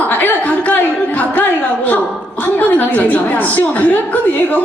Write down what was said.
아, 일단 가까이 가까이 가고 한 번에 가는 게 낫지 않아? 시원하게. 그래? 근데 얘가.